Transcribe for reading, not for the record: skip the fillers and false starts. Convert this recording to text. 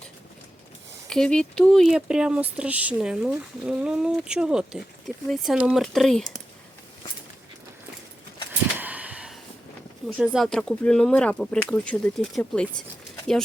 Квітує прямо страшне. Ну, чого ти? Теплиця номер 3. Може, завтра куплю номера, поприкручу до тих теплиць. Я